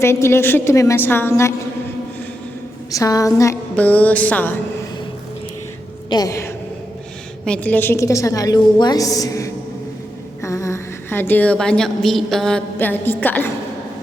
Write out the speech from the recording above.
Ventilation tu memang sangat sangat besar. Deh. Ventilation kita sangat luas. Ha, ada banyak tingkap lah.